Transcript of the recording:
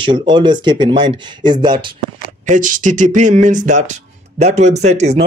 Should always keep in mind is that HTTP means that that website is not